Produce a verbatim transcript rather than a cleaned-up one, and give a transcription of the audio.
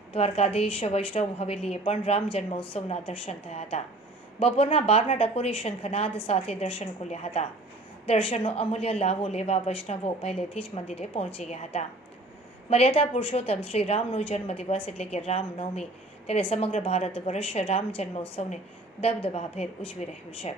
દ્વારકાધીશ વૈષ્ણવ હવેલીએ પણ રામ જન્મોત્સવના દર્શન થયા હતા. બપોરના બારના ટકોરી શંખનાદ સાથે દર્શન ખુલ્યા હતા. દર્શનનો અમૂલ્ય લાવો લેવા વૈષ્ણવો પહેલેથી જ મંદિરે પહોંચી ગયા હતા. મર્યાદા પુરુષોત્તમ શ્રી રામનો જન્મદિવસ એટલે કે રામનવમી, ત્યારે સમગ્ર ભારત વર્ષ રામ જન્મોત્સવને દબદબાભેર ઉજવી રહ્યું છે.